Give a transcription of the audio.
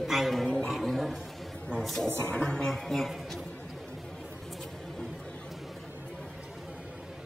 Tay và lên đạn nữa là sẽ xả băng ra nha.